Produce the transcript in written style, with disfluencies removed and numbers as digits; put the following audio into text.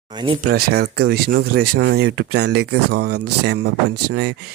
മാന്യ പ്രേക്ഷകർക്ക് വിഷ്ണു കൃഷ്ണൻ എന്ന യൂട്യൂബ് ചാനലിലേക്ക് സ്വാഗതം. ക്ഷേമ പെൻഷനെ.